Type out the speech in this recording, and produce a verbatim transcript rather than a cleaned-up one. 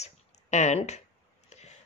And.